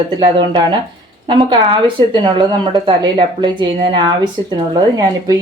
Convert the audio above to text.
അതുകൊണ്ടാണ് നമുക്ക് ആവശ്യത്തിനുള്ളത് നമ്മുടെ തലയിൽ അപ്ലൈ ചെയ്യുന്നതിന് ആവശ്യത്തിനുള്ളത് ഞാനിപ്പോൾ.